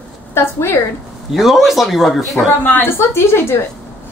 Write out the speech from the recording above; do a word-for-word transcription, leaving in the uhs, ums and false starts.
That's weird. You always let me rub your foot. You can rub mine. Just let D J do it.